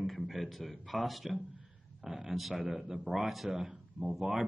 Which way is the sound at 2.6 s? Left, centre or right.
Right.